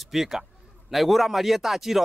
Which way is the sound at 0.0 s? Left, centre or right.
Centre.